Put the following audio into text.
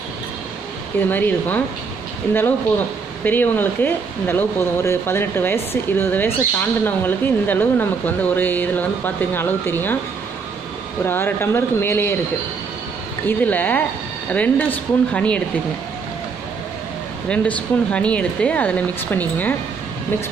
இது மாதிரி இருக்கும். இந்த அளவு போதும் பெரியவங்களுக்கு, இந்த அளவு போதும். ஒரு 18 வயசு 20 வயசை தாண்டினவங்களுக்கு இந்த அளவு நமக்கு வந்து ஒரு இதில் வந்து பார்த்துங்க அளவு தெரியும். ஒரு 6 டம்ளருக்கு மேலேயே இருக்குது. இதில் 2 ஸ்பூன் ஹனி எடுத்துக்கங்க. 2 ஸ்பூன் ஹனி எடுத்து அதில் மிக்ஸ் பண்ணிக்கங்க. மிக்ஸ்